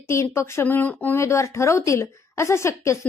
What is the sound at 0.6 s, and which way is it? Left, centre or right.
Speech, left.